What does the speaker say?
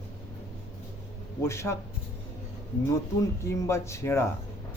পোশাক নতুন কিংবা ছেঁড়া।